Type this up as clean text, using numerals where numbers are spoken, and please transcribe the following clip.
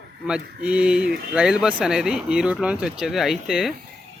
ఈ రైలు బస్ అనేది ఈ రూట్లో నుంచి వచ్చేది. అయితే.